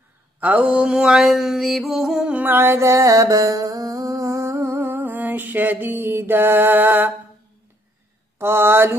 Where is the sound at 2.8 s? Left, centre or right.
Right.